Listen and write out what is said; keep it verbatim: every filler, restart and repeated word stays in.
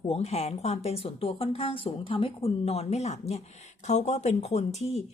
หวงแหนความเป็นส่วนตัวค่อนข้างสูงทำให้คุณนอนไม่หลับเนี่ยเขาก็เป็นคนที่